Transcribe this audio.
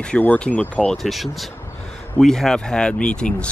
If you're working with politicians, we have had meetings.